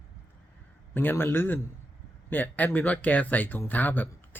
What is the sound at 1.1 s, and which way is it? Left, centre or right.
A man's voice, left.